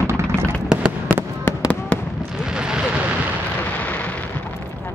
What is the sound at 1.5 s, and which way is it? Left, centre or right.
Fireworks, left.